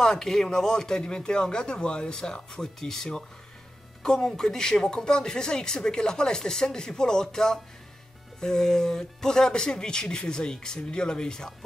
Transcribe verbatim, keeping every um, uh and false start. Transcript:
Anche che una volta che diventerà un Gardevoir sarà fortissimo. Comunque dicevo, ho comprato un difesa X perché la palestra, essendo tipo lotta, eh, potrebbe servirci difesa X, vi dico la verità.